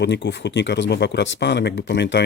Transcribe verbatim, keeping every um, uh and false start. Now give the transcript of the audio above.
Zawodników Hutnika rozmowa akurat z panem, jakby pamiętają.